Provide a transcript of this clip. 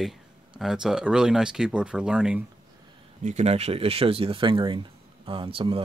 It's a really nice keyboard for learning. You can actually, it shows you the fingering on some of the